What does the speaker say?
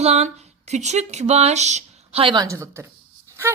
Olan küçükbaş hayvancılıktır. Her